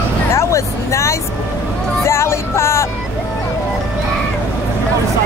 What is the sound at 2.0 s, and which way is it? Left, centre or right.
Music, left.